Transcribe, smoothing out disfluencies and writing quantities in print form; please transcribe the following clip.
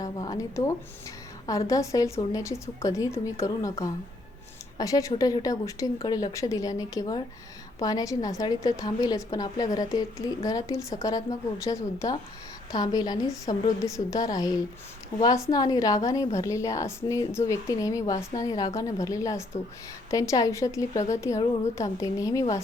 आणि तो अर्धा सैल सोडण्याची चूक कधीही तुम्ही करू नका. अशा छोट्या छोट्या गोष्टींकडे लक्ष दिल्याने केवळ पाण्याची नासाडी तर थांबेलच, पण आपल्या घरातील सकारात्मक ऊर्जासुद्धा थांबेल आणि समृद्धीसुद्धा राहील. वासना आणि रागाने भरलेल्या असणे. जो व्यक्ती नेहमी वासना आणि रागाने भरलेला असतो त्यांच्या आयुष्यातली प्रगती हळूहळू थांबते. नेहमी.